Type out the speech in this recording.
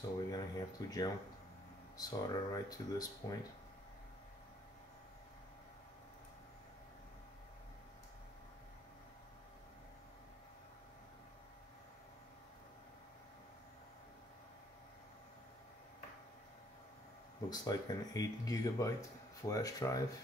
So we're gonna have to jump solder right to this point. Looks like an 8 gigabyte flash drive.